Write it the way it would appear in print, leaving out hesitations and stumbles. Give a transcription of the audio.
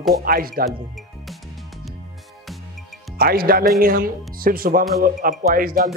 को आइस डाल देंगे। आइस डालेंगे हम सिर्फ सुबह में आपको आइस डाल।